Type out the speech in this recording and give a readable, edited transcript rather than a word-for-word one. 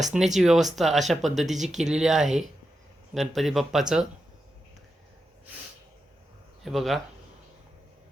बसण्याची व्यवस्था अशा पद्धतीची केलेली आहे गणपती बाप्पाचं. हे बघा.